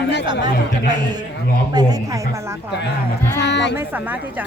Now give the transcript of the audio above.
ไม่สามารถที่จะไป ล้อมวง ให้ใครมารักเราได้ ใช่ เราไม่สามารถที่จะ